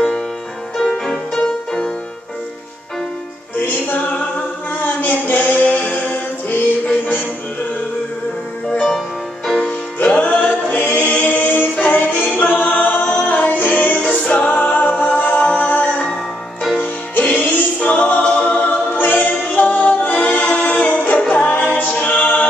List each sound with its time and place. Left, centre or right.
0.8 s music: centre
3.5 s music: left
9.6 s music: left
12.4 s a capella: left
14.1 s music: left
17.8 s a capella: left
18.2 s choir: left
20.5 s music: left